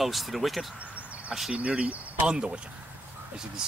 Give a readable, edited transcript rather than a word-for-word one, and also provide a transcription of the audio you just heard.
Close to the wicket, actually nearly on the wicket, as you can see.